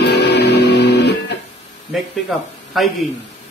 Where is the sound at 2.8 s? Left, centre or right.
Centre.